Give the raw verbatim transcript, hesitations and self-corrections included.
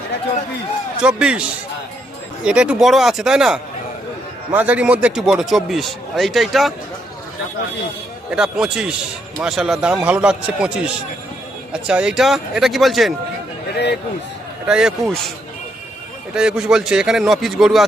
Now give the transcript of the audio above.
চব্বিশ। এটা একটু বড় আছে, তাই না? মাঝারির মধ্যে একটু বড়, চব্বিশ। আর এইটা এইটা এটা পঁচিশ। মাশাল্লাহ, দাম ভালো লাগছে, পঁচিশ। আচ্ছা, এইটা এটা কি বলছেন? এটা একুশ। এটা একুশ, এটা একুশ বলছে। এখানে ন পিস গরু।